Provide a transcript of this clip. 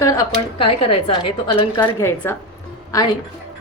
तर आपण काय करायचं आहे, तो अलंकार घ्यायचा आणि